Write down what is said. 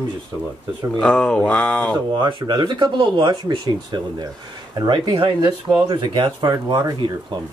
Used to look. This room. Oh, wow. There's a washroom. Now, there's a couple old washing machines still in there. And right behind this wall, there's a gas-fired water heater plumbed.